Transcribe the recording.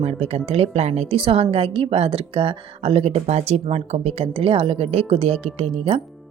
ಮಾಡ್ಬೇಕಂತೇಳಿ plan ಐತಿ. So ಹಾಗಾಗಿ ಅದಕ್ಕೆ ಆಲೂಗಡ್ಡೆ ಬಾಜಿ ಮಾಡ್ಕೊಬೇಕಂತೇಳಿ ಆಲೂಗಡ್ಡೆ ಕುದಿಯಾಕಿಟ್ಟೇನೀಗ.